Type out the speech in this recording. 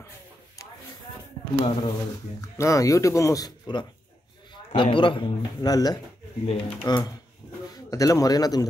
हाँ, YouTube mus pura. Na pura. La la. हाँ, ಅದೆಲ್ಲ ಮರೇನ तुम।